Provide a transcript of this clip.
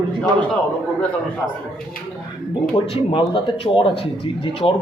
আলোচনা হলো, প্রোগ্রেস আলোচনা হলো। বলছি মালদাতে চর আছে, যে চর।